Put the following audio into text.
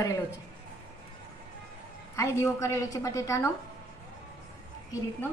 કરેલો છે. આ દીવો કરેલો છે બટેટાનો, એ રીતનો.